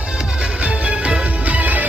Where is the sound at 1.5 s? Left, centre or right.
Right.